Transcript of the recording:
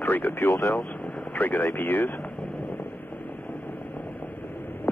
Three good fuel cells, three good APUs.